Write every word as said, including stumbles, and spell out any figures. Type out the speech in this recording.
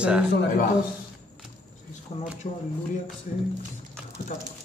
Seis dolaritos. seis con ocho, el Luriax, eh.